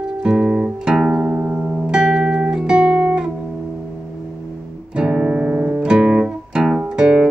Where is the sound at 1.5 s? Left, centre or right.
Centre.